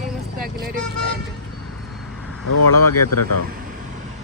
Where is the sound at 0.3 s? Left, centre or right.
Right.